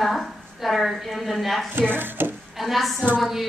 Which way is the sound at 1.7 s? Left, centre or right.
Right.